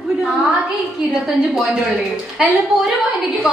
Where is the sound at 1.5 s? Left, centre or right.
Centre.